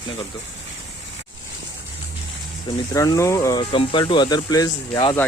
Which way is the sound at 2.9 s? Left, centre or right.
Centre.